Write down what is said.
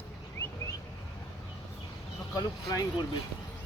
Kalu flying করবে।